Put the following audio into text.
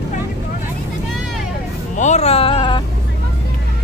Mura.